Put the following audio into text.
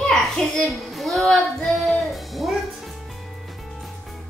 Yeah, because it blew up the... What?